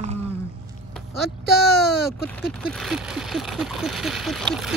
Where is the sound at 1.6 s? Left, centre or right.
Centre.